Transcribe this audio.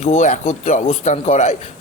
গ্রহ একত্রে অবস্থান করায়।